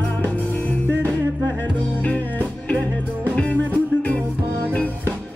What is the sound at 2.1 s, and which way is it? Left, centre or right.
Music, left.